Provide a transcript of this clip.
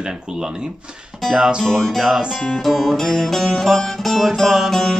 Kullanayım. La, sol, la, si, do, re, mi, fa, sol, fa, mi.